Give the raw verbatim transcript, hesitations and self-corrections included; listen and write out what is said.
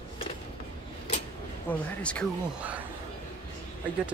Well, that is cool. I get to